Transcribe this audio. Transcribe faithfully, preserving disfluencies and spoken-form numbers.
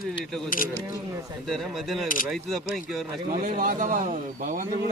ఇట్లా కూర్చోబెడతారు అంతేనా? మధ్యలో రైతు తప్ప ఇంకెవరు నష్టం? భగవంతుడు.